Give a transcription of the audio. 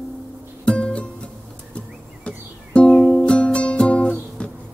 (no speech)